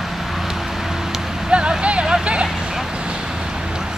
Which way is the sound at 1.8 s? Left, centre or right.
Right.